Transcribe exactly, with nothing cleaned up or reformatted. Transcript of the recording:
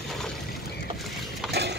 (no speech)